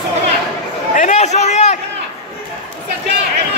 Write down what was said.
Energy, react.